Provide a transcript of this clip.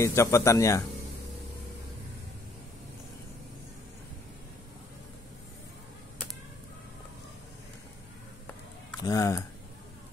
Cokotannya. Nah.